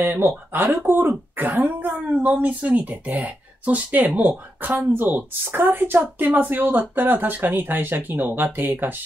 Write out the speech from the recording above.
もうアルコールガンガン飲みすぎてて、そしてもう肝臓疲れちゃってますよだったら確かに代謝機能が低下し